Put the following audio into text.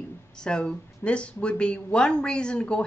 So this would be one reason to go